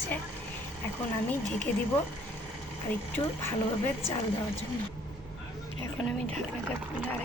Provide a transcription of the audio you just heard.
এখন আমি ঢেকে দিব আর একটু ভালোভাবে চাল দেওয়ার জন্য। এখন আমি ঢাকনাটা খুলে আর।